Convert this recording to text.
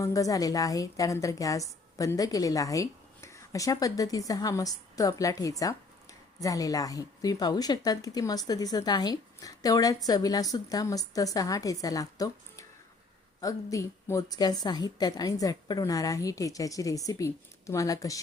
खमंग झालेला आहे. त्यानंतर गॅस बंद केलेला आहे. अशा पद्धतीचा हा मस्त आपला ठेचा झालेला आहे. तुम्ही पाहू शकतात किती मस्त दिसत आहे. तेवढ्याच चवीला सुद्धा मस्त असा हा ठेचा लागतो. अगदी मोजक्या साहित्यात आणि झटपट होणारा ही ठेच्याची रेसिपी तुम्हाला कशी